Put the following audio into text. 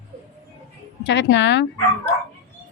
Sakit na?